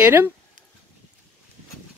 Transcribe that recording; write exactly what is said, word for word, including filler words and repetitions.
Get him?